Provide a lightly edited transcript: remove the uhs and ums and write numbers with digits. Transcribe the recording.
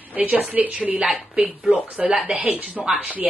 They're just literally like big blocks. So like the H is not actually